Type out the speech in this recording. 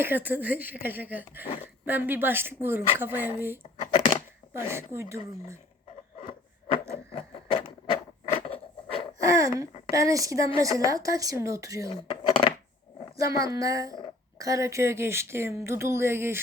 Atın. Şaka şaka. Ben bir başlık bulurum. Kafaya bir başlık uydururum ben. Ha, ben eskiden mesela Taksim'de oturuyordum. Zamanla Karaköy'e geçtim, Dudullu'ya geçtim.